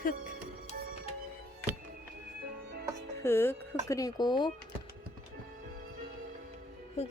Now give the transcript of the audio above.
흙 그리고 흙.